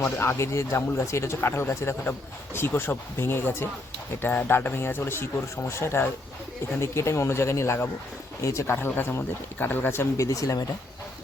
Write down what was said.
আমার আগে যে জামরুল গাছে, এটা হচ্ছে কাঁঠাল গাছে, দেখো এটা শিকড় সব ভেঙে গেছে, এটা ডালটা ভেঙে গেছে বলে শিকড় সমস্যা, এটা এখান থেকে কেটে আমি অন্য জায়গায় নিয়ে লাগাবো। এই হচ্ছে কাঁঠাল গাছ আমাদের, এই কাঁঠাল গাছে আমি বেঁধেছিলাম এটা।